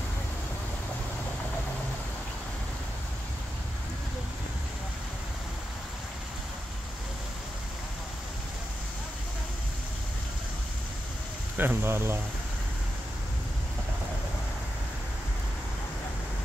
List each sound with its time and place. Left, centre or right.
11.5 s speech: right